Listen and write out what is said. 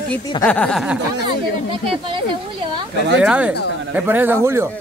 De verdad que parece Julio, ¿va? Mira, ve, me parece a Julio.